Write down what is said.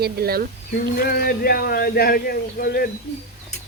দিলাম।